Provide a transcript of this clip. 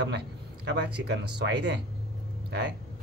Này, các bác chỉ cần xoáy thôi. Đấy.